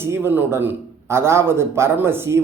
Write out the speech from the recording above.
சீவனுடன், அதாவது பரம.